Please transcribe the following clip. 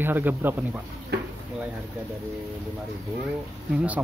Harga berapa nih Pak? Mulai harga dari 5.000.